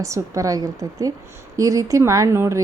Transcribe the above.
ಸೂಪರಾಗಿರ್ತೈತಿ. ಈ ರೀತಿ ಮಾಡಿ ನೋಡಿರಿ.